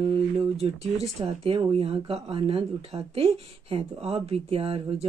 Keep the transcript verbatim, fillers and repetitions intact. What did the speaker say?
लोग जो टूरिस्ट आते हैं वो यहाँ का आनंद उठाते हैं। तो आप भी तैयार हो जाओ।